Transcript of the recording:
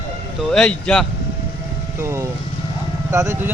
তো এই যা, তো তাদের দুজন।